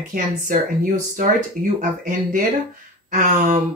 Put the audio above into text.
Cancer, a new start. You have ended.